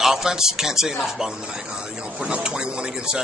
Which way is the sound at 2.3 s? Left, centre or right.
Centre.